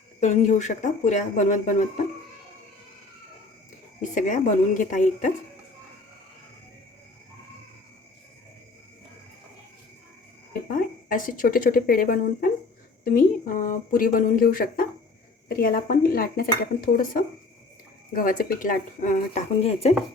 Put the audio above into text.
तळून घेऊ शकता पुऱ्या बनवत बनवत पण. मी सगळ्या बनवून घेत आहे एकदाच. हे पहा, असे छोटे छोटे पेढे बनवून पण तुम्ही पुरी बनवून घेऊ शकता. तर याला पण लाटण्यासाठी आपण थोडंसं गव्हाचं पीठ टाकून घ्यायचं आहे.